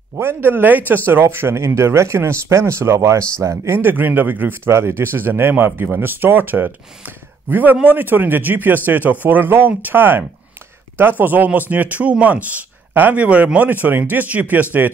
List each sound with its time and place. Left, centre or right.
0.2 s speech: right
1.2 s speech: right
4.6 s a man's voice: right